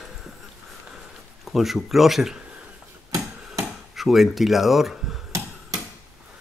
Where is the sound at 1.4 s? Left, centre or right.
Centre.